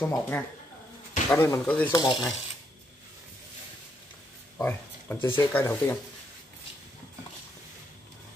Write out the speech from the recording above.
Số 1 nha. Ở đây mình có ghi số 1 này. Rồi, mình sẽ cây đầu tiên.